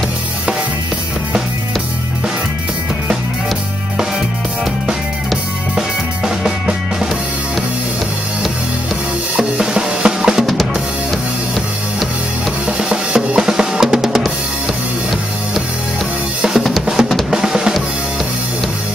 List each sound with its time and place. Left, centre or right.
5.8 s music: centre
9.4 s drum kit: centre
10.4 s drum kit: centre
12.6 s drum: centre
16.3 s drum kit: centre
16.8 s music: centre